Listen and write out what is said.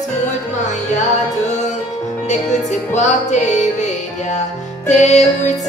Mult mai adânc decât se poate vedea. Te uiți.